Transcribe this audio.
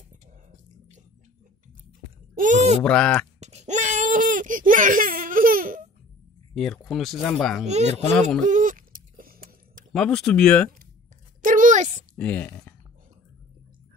रब्रा एरख'नोसो जाम्बा, आं एरख'ना होबावनो। मा बुस्थु बियो? तरमुस। ए।